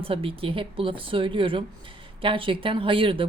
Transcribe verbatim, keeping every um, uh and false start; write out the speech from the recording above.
Tabii ki hep bu lafı söylüyorum. Gerçekten hayır da.